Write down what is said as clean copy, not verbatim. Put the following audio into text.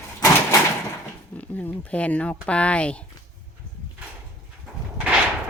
หนึ่งแผ่นออกไป